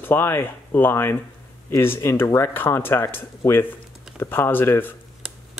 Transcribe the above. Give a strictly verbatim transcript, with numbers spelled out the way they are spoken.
Supply line is in direct contact with the positive.